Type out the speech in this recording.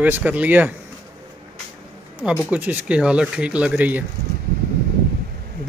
Service कर लिया, अब कुछ इसकी हालत ठीक लग रही है।